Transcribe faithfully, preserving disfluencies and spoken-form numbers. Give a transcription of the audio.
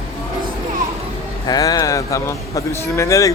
He tamam. Hadi biz şimdi nereye